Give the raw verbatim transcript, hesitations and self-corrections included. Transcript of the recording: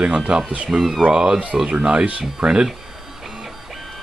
On top of the smooth rods, those are nice and printed.